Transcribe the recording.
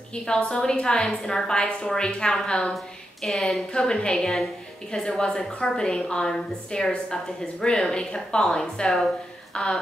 He fell so many times in our 5-story townhome in Copenhagen because there wasn't carpeting on the stairs up to his room, and he kept falling. So